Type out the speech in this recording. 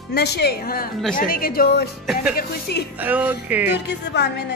नशे, हाँ, यानी कि जोश, यानी कि खुशी। ओके। तुर्की ज़बान में।